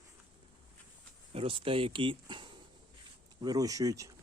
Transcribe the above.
Росте, який вирощують.